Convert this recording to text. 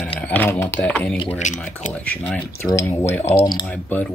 I don't want that anywhere in my collection. I am throwing away all my Bud.